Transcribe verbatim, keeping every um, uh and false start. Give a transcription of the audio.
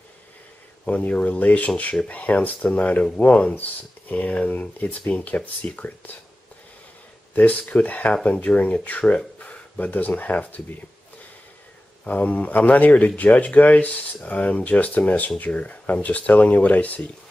on your relationship, hence the Knight of Wands, and it's being kept secret. This could happen during a trip, but doesn't have to be. Um, I'm not here to judge, guys. I'm just a messenger. I'm just telling you what I see.